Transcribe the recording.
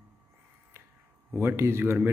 What is your